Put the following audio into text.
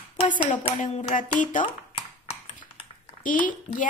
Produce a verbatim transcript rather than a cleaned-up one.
Pues se lo ponen un ratito y ya.